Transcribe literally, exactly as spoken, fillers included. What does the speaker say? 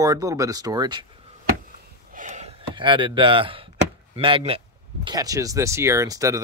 A little bit of storage. Added uh, magnet catches this year instead of